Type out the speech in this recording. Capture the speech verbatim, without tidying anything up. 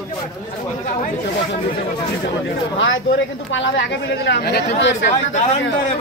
ভাই দৌড়ে কিন্তু পালাবে, আগে ফেলে দিলাম।